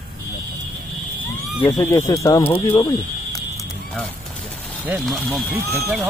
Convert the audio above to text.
जैसे जैसे शाम होगी बाबा जी। हाँ, ये मूंगफली।